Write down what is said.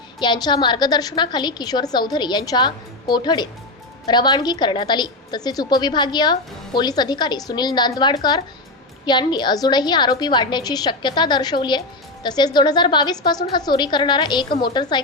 यांच्या मार्गदर्शनाखाली किशोर चौधरी यांच्या कोठडीत रवानगी करण्यात आली. तसेच उपविभागीय पोलीस अधिकारी सुनील नांदवाडकर यांनी अजूनही आरोपी वाढण्याची शक्यता दर्शवली आहे. तसेच 2022 पासून हा चोरी करणारा एक मोटरसायकल.